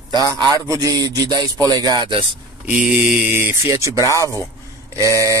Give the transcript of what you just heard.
Tá? Argo de 10 polegadas e Fiat Bravo.